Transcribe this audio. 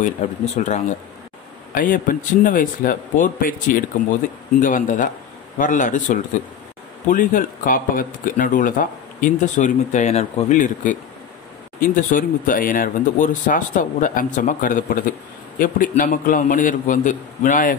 அப்படின்னு சொல்கிறாங்க. ஐயப்பன் சின்ன வயசில் போர் பயிற்சி எடுக்கும்போது இங்கே வந்ததாக வரலாறு சொல்கிறது. புலிகள் காப்பகத்துக்கு நடுவில் தான் இந்த சொரிமுத்து ஐயனார் கோவில் இருக்குது. இந்த சொரிமுத்து ஐயனார் வந்து ஒரு சாஸ்தாவோட அம்சமாக கருதப்படுது. எப்படி நமக்கெல்லாம் மனிதருக்கு வந்து விநாயகர்.